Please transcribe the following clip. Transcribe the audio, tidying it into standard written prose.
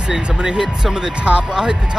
I'm gonna hit some of the top, I'll hit the top.